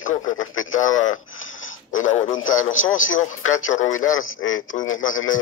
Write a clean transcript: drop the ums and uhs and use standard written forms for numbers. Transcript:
Que respetaba la voluntad de los socios. Cacho Rubilar, tuvimos más de media